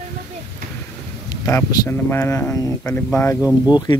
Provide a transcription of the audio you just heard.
Tapos na naman ang panibagong bukid.